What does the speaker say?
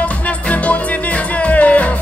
Darkness they put in the air.